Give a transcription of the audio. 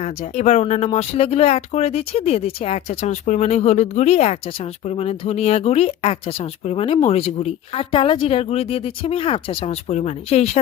যায়। এবার অন্যান্য মশলাগুলো অ্যাড করে দিচ্ছি। দিয়ে দিচ্ছি 1 চা চামচ পরিমাণে হলুদ গুঁড়ি, 1 চা চামচ পরিমাণে ধনিয়া গুঁড়ি, 1 চা চামচ পরিমাণে মরিচ গুঁড়ি, আর টালা জিরার গুঁড়ি দিয়ে দিচ্ছি আমি হাফ চা চামচ পরিমাণে। সেই সাথে